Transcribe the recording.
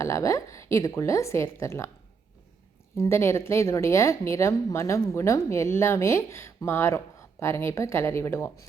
மசாலாவை இதுக்குள்ளே சேர்த்துடலாம். இந்த நேரத்தில் இதனுடைய நிறம், மனம், குணம் எல்லாமே மாறும். பாருங்கள், இப்போ கிளறி விடுவோம்.